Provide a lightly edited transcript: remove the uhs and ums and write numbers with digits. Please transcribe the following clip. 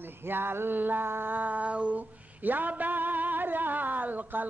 يا الله يا بارع الخلق.